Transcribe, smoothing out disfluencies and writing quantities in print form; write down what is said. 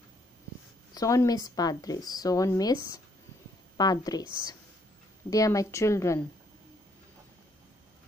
Son mis padres. Son mis padres. They are my children.